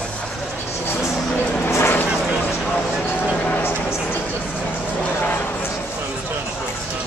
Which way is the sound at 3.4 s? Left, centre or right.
Left.